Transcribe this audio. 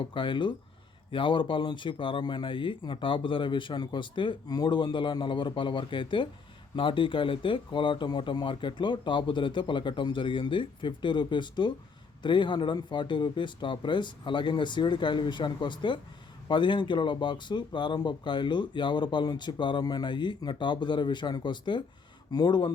కాయలు 50 రూపాయల నుంచి ప్రారంభమైనాయి. ఇంకా టాప్ ధర విషయానికి వస్తే 340 రూపాయల వరకు అయితే నాటీకాయలు అయితే కోలార్ టమోటా మార్కెట్లో టాప్ ధర అయితే పలకటం జరిగింది. ₹50 to ₹340 top price. అలాగే ఇంకా సీడ్ కాయల విషయానికి వస్తే 15 కిలోల బాక్సు ప్రారంభ కాయలు 50 రూపాయల నుంచి ప్రారంభమైనాయి. ఇంకా టాప్ ధర విషయానికి వస్తే మూడు వందల.